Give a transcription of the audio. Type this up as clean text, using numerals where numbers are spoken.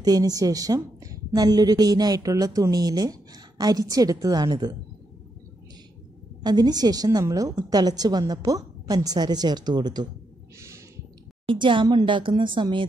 അതിന് ശേഷം നല്ലൊരു ക്ലീനായിട്ടുള്ള തുണിയിൽ അരിച്ചെടുത്തതാണിത്. അതിനുശേഷം നമ്മൾ തിളച്ച് വന്നപ്പോൾ പഞ്ചസാര ചേർത്ത് കൊടുത്തു. ഈ ജാം ഉണ്ടാക്കുന്ന സമയത്ത്.